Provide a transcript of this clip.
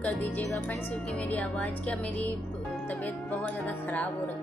कर दीजिएगा फ्रेंड्स, क्योंकि मेरी आवाज़ क्या, मेरी तबीयत बहुत ज़्यादा ख़राब हो रखी।